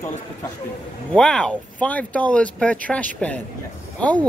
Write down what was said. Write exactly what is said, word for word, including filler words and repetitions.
Dollars per trash bin. Wow, five dollars per trash bin. Yes. Oh,